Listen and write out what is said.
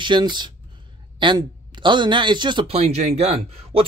And other than that, it's just a plain Jane gun. What's